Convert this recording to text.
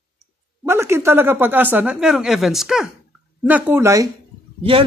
Malaki talaga pag-asa na merong events ka na kulay yellow.